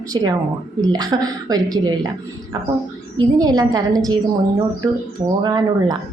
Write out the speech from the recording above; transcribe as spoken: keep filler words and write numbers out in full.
ശരിയാവുമോ? ഇല്ല, ഒരിക്കലുമില്ല. അപ്പോൾ ഇതിനെയെല്ലാം തരണം ചെയ്ത് മുന്നോട്ട് പോകാനുള്ള.